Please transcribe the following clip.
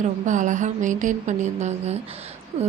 ரொம்ப அழகாக மெயின்டைன் பண்ணியிருந்தாங்க.